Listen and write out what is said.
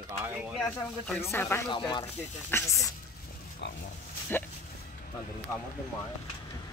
Iki asal Sawah. Kamar. Kamar. Nandur kamar kan main.